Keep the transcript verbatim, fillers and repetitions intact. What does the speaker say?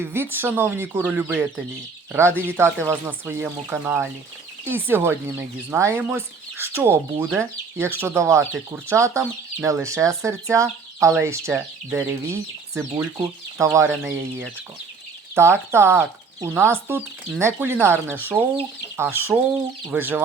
Привіт, шановні куролюбителі! Радий вітати вас на своєму каналі. І сьогодні ми дізнаємось, що буде, якщо давати курчатам не лише серця, але й ще деревій, цибульку та варене яєчко. Так, так, у нас тут не кулінарне шоу, а шоу виживання.